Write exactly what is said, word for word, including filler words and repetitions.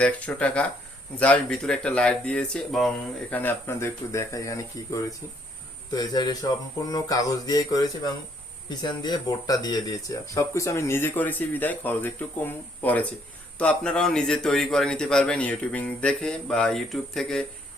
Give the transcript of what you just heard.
একশো টাকা। যার ভিতরে একটা লাইট দিয়েছি এবং এখানে আপনাদের একটু দেখাই এখানে কি করেছি। তো এই সাইডে সম্পূর্ণ কাগজ দিয়েই করেছি এবং পিছন দিয়ে বোর্ডটা দিয়ে দিয়েছি। সবকিছু আমি নিজে করেছি বিধায় খরচ একটু কম পড়েছে। তো আপনারাও নিজে তৈরি করে নিতে পারবেন ইউটিউবিং দেখে বা ইউটিউব থেকে।